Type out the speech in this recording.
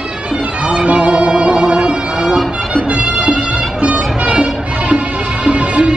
Alon alon.